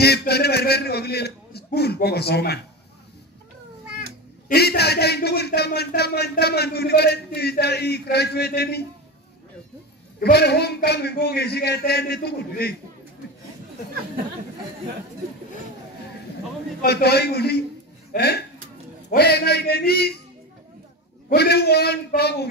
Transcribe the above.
Chepto ne berber nekokilele sukul kwo kosoman. Itach any tugul taman, taman, taman, tun ibore igraduateni. Kibore homecoming kokeshike tentit tugul ireu. Ako mi kotoik oli. Ko en Denise, kole uon.